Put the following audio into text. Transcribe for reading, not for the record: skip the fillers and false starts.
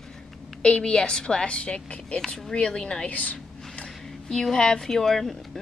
ABS plastic. It's really nice. You have your